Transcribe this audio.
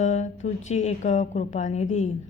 तुची एक कृपानिधी.